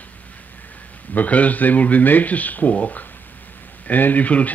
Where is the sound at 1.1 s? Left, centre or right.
Left.